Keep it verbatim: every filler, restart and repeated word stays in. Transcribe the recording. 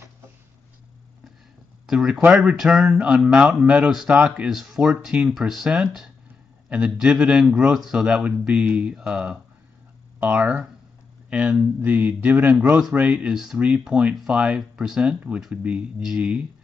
The required return on Mountain Meadows stock is fourteen percent, and the dividend growth, so that would be, uh, R, and the dividend growth rate is three point five percent, which would be G.